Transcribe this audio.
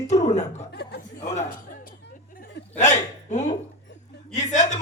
శత్రువు నాకు. అవునా? రేయ్, ఈ చేతి.